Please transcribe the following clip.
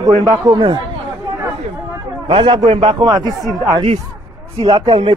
Going back home, man. Guys are going back home and this Sila tell me.